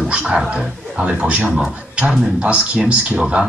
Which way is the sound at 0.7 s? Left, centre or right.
Centre.